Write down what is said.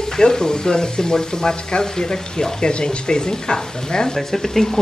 Eu tô usando esse molho de tomate caseiro aqui, ó, que a gente fez em casa, né? Mas sempre tem que